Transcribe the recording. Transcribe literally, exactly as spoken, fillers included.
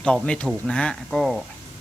ตอบไม่ถูกนะฮะก็